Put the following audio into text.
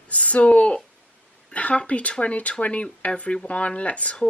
So happy 2020 everyone. Let's hope.